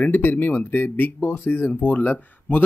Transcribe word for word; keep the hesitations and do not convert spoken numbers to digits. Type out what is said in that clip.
ரெண்டு பேருமே வந்துட்டு Bigg Boss season ஃபோரில் முதல்.